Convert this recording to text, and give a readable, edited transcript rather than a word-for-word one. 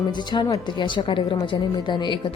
म्हणजे छान वाटतं की अशा कार्यक्रमाच्या निमित्ताने एकत्र.